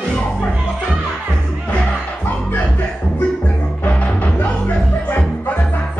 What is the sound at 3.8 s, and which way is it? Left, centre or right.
Music, left.